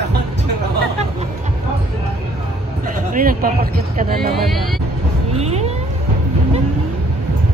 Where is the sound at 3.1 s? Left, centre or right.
Centre.